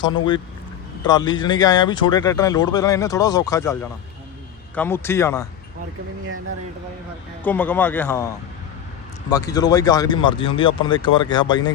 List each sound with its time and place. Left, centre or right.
0.0 s speech: centre
7.4 s speech: centre
9.3 s speech: centre